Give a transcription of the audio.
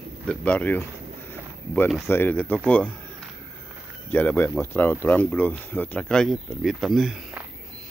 Del barrio Buenos Aires de Tocoa. Ya les voy a mostrar otro ángulo de otra calle, permítanme.